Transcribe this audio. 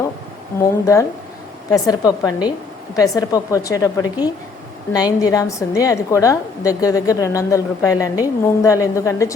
మూంగ్ దాల్ పెసరపప్పు అండి. పెసరపప్పు వచ్చేటప్పటికి 9 దిరామ్స్ ఉంది. అది కూడా దగ్గర దగ్గర 200 రూపాయలండి. మూంగ్ దాల్ ఎందుకంటే.